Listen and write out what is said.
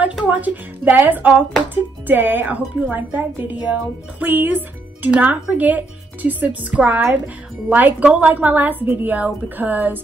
Much for watching. That is all for today. I hope you liked that video. Please do not forget to subscribe, like, go like my last video because